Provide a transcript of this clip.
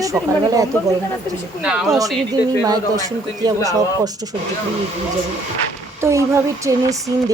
সকালবেলা এত গরম লাগছিল, তো অসুবিধে নেই, মায়ের দর্শন করতে যাবো, সব কষ্ট সহ্য করে এগিয়ে যাবো। তো এইভাবে ট্রেনের সিন।